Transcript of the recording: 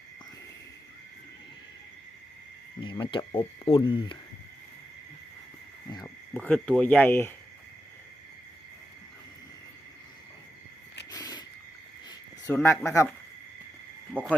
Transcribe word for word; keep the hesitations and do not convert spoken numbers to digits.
นี่มันจะอบอุ่น นะครับมันคือตัวใหญ่ สุนัขนะครับ บ่ค่อย